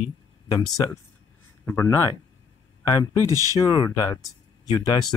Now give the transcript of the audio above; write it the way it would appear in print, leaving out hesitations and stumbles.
Themselves. Number 9. I'm pretty sure that you dash.